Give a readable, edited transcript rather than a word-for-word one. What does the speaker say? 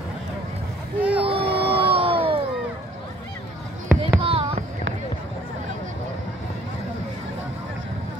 우와. 대박.